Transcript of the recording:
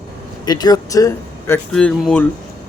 এটি হচ্ছে ফ্যাক্টরির মূল।